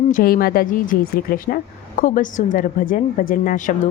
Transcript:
જય માતાજી, જય શ્રી કૃષ્ણ. ખૂબ જ સુંદર ભજન, ભજનના શબ્દો.